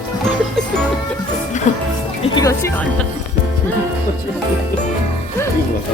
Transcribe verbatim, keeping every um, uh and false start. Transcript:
이거 실화냐? 이거 뭐야?